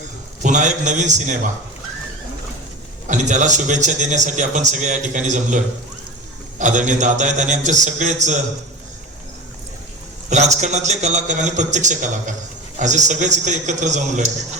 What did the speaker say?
पुन्हा एक नवीन सिनेमा आणि त्याला शुभेच्छा देण्यासाठी आपण सगळे या ठिकाणी जमलोय. आदरणीय दादा आहेत आणि आमचे सगळेच राजकारणातले कलाकार आणि प्रत्यक्ष कलाकार असे सगळेच इथे एकत्र जमलोय.